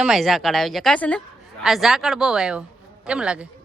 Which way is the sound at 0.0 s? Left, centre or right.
Centre.